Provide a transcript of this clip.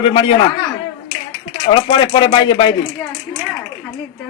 Mario না, ওরা পরে পরে বাইরে বাইরে।